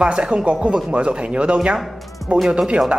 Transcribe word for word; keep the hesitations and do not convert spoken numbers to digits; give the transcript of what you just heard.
Và sẽ không có khu vực mở rộng thẻ nhớ đâu nhá. Bộ nhớ tối thiểu đã.